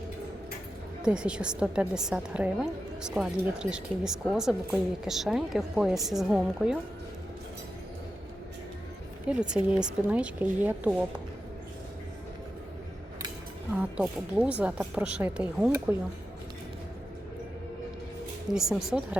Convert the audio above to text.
1150 гривень. В складі є трішки віскози, бокові кишеньки, в поясі з гумкою. І до цієї спіднички є топ. А топ блуза так прошитий гумкою. 800 гривень.